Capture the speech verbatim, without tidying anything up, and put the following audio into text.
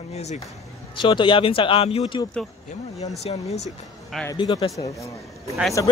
Music. Shout out, you have Insta, um, YouTube too? Yeah man, Yancy on Music. Alright, big up yourself. Yeah, man. Alright, so.